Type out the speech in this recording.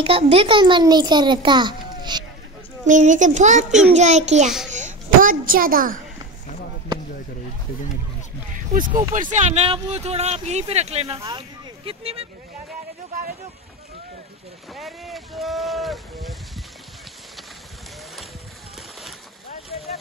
का बिल्कुल मन नहीं कर रहा था। मैंने तो बहुत इंजॉय किया, बहुत ज़्यादा। उसको ऊपर से आना है, वो थोड़ा आप यहीं पे रख लेना। कितनी में?